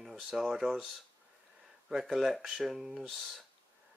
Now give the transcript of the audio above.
Of Zardoz, Recollections.